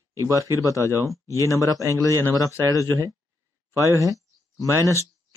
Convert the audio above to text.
एक बार फिर बता जाऊँ, ये number of angle या number of side जो है 5 है, माइनस।